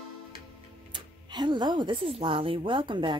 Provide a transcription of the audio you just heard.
Hello, this is Lolly. Welcome back.